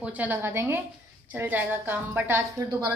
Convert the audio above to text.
पोछा लगा देंगे, चल जाएगा काम। बट आज फिर दोबारा।